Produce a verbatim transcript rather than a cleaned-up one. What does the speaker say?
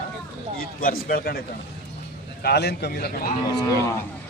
ಇದು ವರ್ಷ ಬೆಳ್ಕೊಂಡೈತಣ್ಣ, ಕಾಲೇನು ಕಮ್ಮಿ ಇಲ್ಲ ಕಣ.